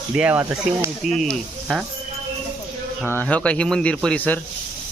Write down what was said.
देवाचा सिंह आहे ती. हा हा, हो का, ही मंदिर परिसर.